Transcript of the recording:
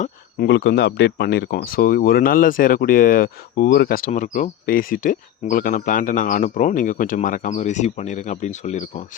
உங்களுக்கு வந்து அப்டேட் பண்ணியிருக்கோம். ஸோ ஒரு நாளில் சேரக்கூடிய ஒவ்வொரு கஸ்டமருக்கும் பேசிவிட்டு உங்களுக்கான பிளான்ட்டை நாங்கள் அனுப்புகிறோம், நீங்கள் கொஞ்சம் மறக்காமல் ரிசீவ் பண்ணிடுங்க அப்படின்னு சொல்லியிருக்கோம்.